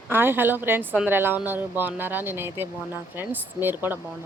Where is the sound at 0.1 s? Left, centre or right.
Right.